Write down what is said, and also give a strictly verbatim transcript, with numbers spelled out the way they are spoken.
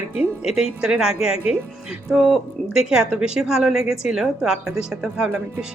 কি, এটা ইফতারের আগে আগেই। তো দেখে এত বেশি ভালো লেগেছিল, তো আপনাদের সাথে ভাবলাম একটু।